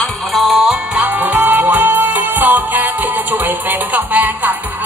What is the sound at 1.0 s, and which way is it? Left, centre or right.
Music, centre.